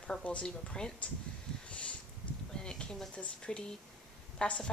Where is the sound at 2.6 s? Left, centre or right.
Centre.